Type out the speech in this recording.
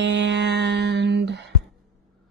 And